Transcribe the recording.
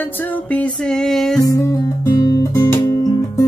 To pieces.